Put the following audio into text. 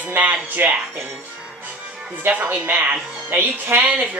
Mad Jack, and he's definitely mad. Now you can, if you're